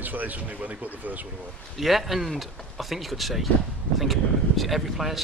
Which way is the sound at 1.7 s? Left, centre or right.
Centre.